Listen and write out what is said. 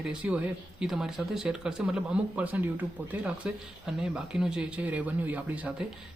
Ratio છે એ તમારી સાથે શેર કરશે. મતલબ અમુક પર્સન્ટ યુટ્યુબ પોતે રાખશે અને બાકીનું જે છે રેવન્યુ એ આપણી સાથે.